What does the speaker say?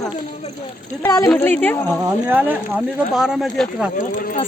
आले म्हटलं इथे? आम्ही आले, आम्ही तर 12 महिने येत राहतो.